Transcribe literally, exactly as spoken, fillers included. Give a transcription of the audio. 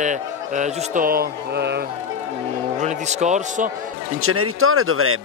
Eh, giusto eh, lunedì scorso. L'inceneritore dovrebbe